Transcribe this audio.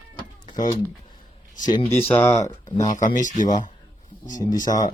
Kag si hindi sa nakamiss, di ba? Si hindi sa.